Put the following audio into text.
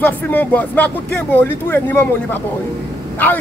W ap fimen yon bòz. Makout kenbe w, li touye ni manman w ni papa w wi.